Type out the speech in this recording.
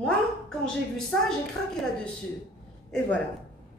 Moi, quand j'ai vu ça, j'ai craqué là-dessus. Et voilà.